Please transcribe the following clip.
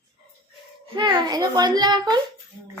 হ্যাঁ, এটা করে দিলাম এখন।